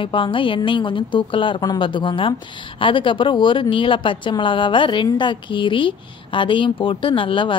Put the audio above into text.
சமைப்பாங்க. எண்ணெயும் கொஞ்சம் தூக்கலாக இருக்கணும் பார்த்துக்கோங்க. அதுக்கப்புறம் ஒரு நீள பச்சை மிளகாவை ரெண்டாக கீறி அதையும் போட்டு நல்லா.